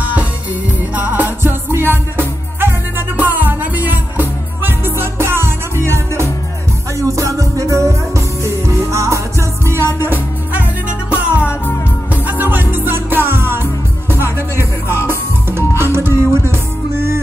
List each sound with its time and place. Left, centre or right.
0.9 s music: right
7.0 s music: right
9.9 s music: right